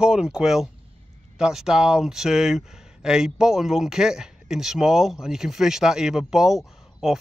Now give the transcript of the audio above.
Coredem Quill, that's down to a bolt and run kit in small, and you can fish that either bolt or